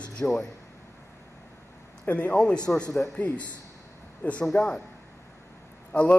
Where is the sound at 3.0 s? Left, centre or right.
Left.